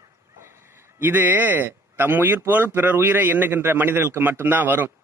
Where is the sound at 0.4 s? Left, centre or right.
Right.